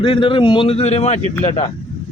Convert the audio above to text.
ഇതിന്റെ റിമ്മൊന്നും ഇതുവരെ മാറ്റിയിട്ടില്ല കേട്ടാ.